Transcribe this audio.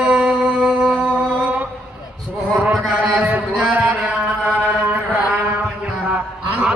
సుముహూర్తకాలే.